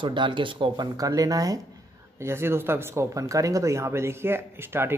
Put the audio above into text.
डाल के इसको ओपन कर लेना है। जैसे ही दोस्तों आप इसको ओपन करेंगे तो यहाँ पे देखिए स्टार्टिंग।